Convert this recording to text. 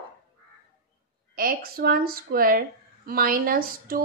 x1 square minus 2.